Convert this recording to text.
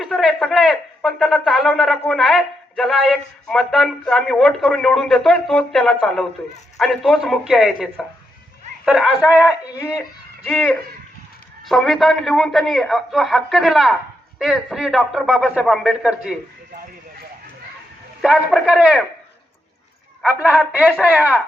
Officer आहेत, सगळे आहेत, पण त्याला चालवणारा कोण आहे? ज्याला एक मतदान आम्ही वोट करून निवडून देतोय, तोच त्याला चालवतोय आणि तोच मुख्य आहे त्याचा. तर अशा ही जी संविधान लिहून त्यांनी जो हक्क दिला, ते श्री डॉक्टर बाबासाहेब आंबेडकरजी. त्याच प्रकारे आपला हा देश आहे हा.